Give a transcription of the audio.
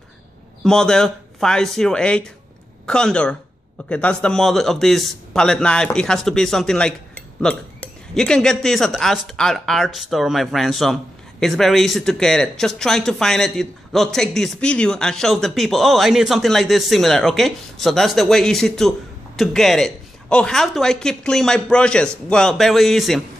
Model 508 Condor. Okay, that's the model of this palette knife. It has to be something like, look, you can get this at the art store, my friend. So it's very easy to get it. Just try to find it. You take this video and show the people, oh, I need something like this similar, okay? So that's the way easy to get it. Oh, how do I keep clean my brushes? Well, very easy.